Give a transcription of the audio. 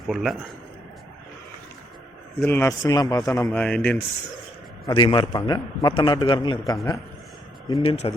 போடல. இதில் நர்ஸுங்கெலாம் பார்த்தா நம்ம இந்தியன்ஸ் அதிகமாக இருப்பாங்க. மற்ற நாட்டுக்காரங்களும் இருக்காங்க. இந்தியன்ஸ் அதிகம்.